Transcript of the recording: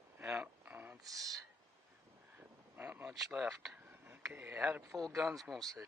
Yeah, it's not much left. Okay, it had full guns most of the